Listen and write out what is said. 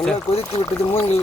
கொதித்து விட்டது. மூங்கில்.